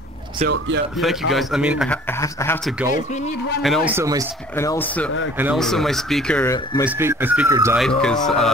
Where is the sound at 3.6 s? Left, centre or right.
Centre.